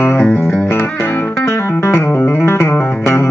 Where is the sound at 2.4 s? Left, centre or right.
Left.